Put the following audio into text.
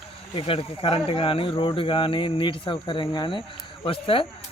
ఇక్కడికి కరెంటు కానీ, రోడ్డు కానీ, నీటి సౌకర్యం కానీ వస్తే.